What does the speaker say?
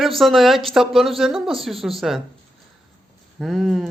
Sana ya, kitapların üzerine mi basıyorsun sen?